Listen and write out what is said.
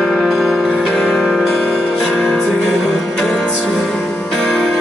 힘들었겠지.